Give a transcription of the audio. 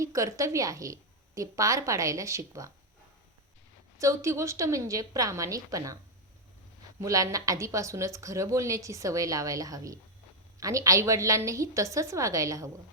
कर्तव्य आहे ते पार पाडायला शिकवा. चौथी गोष्ट म्हणजे प्रामाणिकपणा. मुलांना आधीपासूनच खरं बोलण्याची सवय लावायला हवी आणि आईवडिलांनीही तसंच वागायला हवं.